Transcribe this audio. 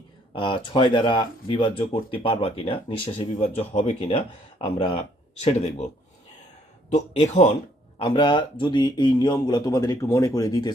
6 দ্বারা বিভাজ্য করতে পারবা কিনা, নিঃশেষে বিভাজ্য হবে কিনা, আমরা সেটা দেখব। তো এখন আমরা যদি এই নিয়মগুলো তোমাদের একটু মনে করে দিতে।